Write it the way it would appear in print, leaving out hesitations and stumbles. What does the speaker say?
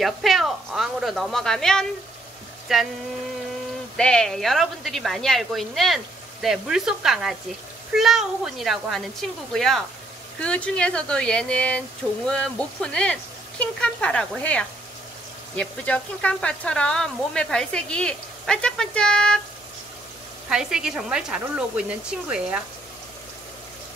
옆에 어항으로 넘어가면 짠! 네, 여러분들이 많이 알고 있는 물속 강아지 플라워혼이라고 하는 친구고요. 그 중에서도 얘는 종은 morph는 킹캄파라고 해요. 예쁘죠? 킹캄파처럼 몸의 발색이 반짝반짝 발색이 정말 잘 올라오고 있는 친구예요.